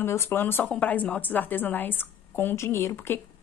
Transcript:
Meus planos só comprar esmaltes artesanais com dinheiro, porque